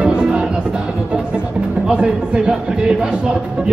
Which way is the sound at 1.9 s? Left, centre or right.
Centre.